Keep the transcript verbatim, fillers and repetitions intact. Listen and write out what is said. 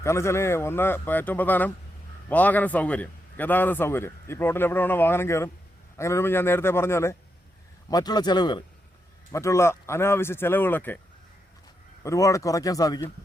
കാരണം വെച്ചാൽ ഒന്ന് ഏറ്റവും പ്രധാനം വാഹന സൗകര്യം, ഗതാഗത സൗകര്യം. ഈ പ്ലോട്ടിൽ എവിടെ വേണോ വാഹനം കയറും. അങ്ങനെ വരുമ്പോൾ ഞാൻ നേരത്തെ പറഞ്ഞ പോലെ മറ്റുള്ള ചിലവുകൾ, മറ്റുള്ള അനാവശ്യ ചിലവുകളൊക്കെ ഒരുപാട് കുറയ്ക്കാൻ സാധിക്കും.